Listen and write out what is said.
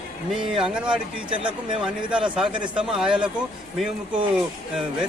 మీ అంగన్వాడీ టీచర్లకు మేము అన్ని విధాలా సహకరిస్తాము. ఆయాలకు మేము.